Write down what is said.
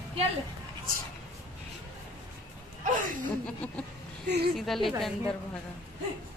सीधा लेके अंदर भागा।